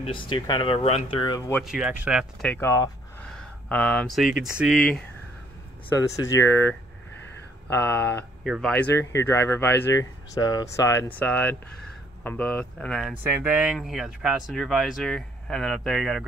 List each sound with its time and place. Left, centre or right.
0.0 s speech: left
1.6 s speech: centre
2.5 s speech: centre
5.9 s speech: centre